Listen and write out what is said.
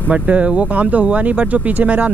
But वो काम तो हुआ नहीं। बट जो पीछे मेरा